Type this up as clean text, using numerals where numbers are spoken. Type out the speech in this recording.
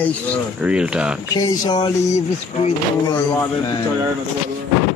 Real talk. Chase all the evil spirit away.